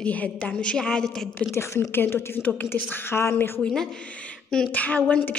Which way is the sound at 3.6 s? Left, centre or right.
Centre.